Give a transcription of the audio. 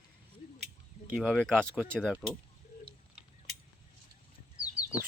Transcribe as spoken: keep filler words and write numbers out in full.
কিভাবে কাজ করছে দেখো। খুব।